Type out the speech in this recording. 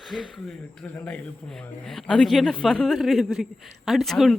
கேக்கு வெட்டுறதாண்டா எழுப்பணுவாங்க. அதுக்கு என்ன ஃபர்தர் அடிச்சு கொண்டு.